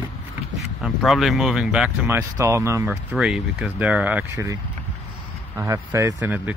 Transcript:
I'm probably moving back to my stall number 3 because there actually I have faith in it.